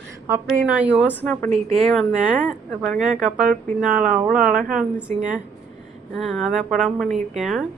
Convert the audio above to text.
அப்படி நான் யோசனை பண்ணிக்கிட்டே வந்தேன். பாருங்கள், கப்பல் பின்னால் அவ்வளோ அழகாக இருந்துச்சுங்க. அதை படம் பண்ணியிருக்கேன்.